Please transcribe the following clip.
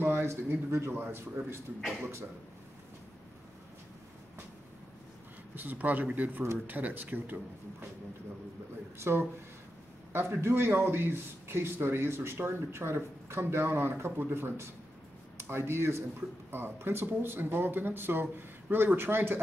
And individualized for every student that looks at it. This is a project we did for TEDxKyoto. We'll probably go into that a little bit later. So after doing all these case studies, we're starting to try to come down on a couple of different ideas and principles involved in it. So really we're trying to